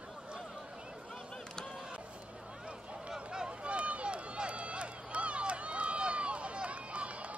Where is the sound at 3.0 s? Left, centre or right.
Right.